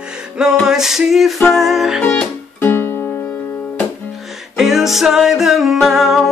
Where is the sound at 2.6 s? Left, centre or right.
Left.